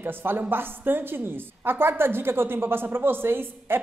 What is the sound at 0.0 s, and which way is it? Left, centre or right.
A woman's voice, right.